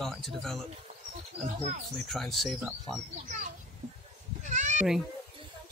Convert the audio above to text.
Starting to develop and hopefully try and save that plant.